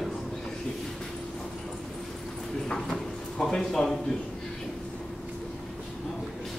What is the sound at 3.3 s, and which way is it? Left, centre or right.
Speech, centre.